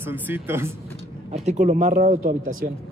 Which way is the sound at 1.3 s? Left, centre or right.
Right.